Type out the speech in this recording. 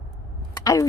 아유.